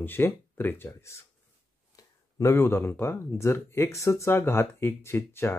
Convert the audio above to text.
243. नवे उदाहरण पहा. जर एक्सचा घात 1/4.